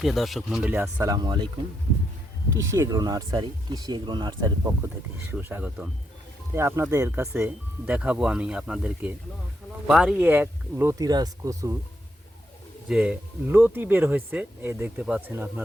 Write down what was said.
প্রিয় দর্শক মণ্ডলী, আসসালামু আলাইকুম। কৃষি এগ্রো নার্সারির পক্ষ থেকে সুস্বাগতম। তাই আপনাদের কাছে দেখাবো আমি আপনাদেরকে বাড়ি এক লতিরাজ কচু যে লতি বের হয়েছে, এই দেখতে পাচ্ছেন আপনারা।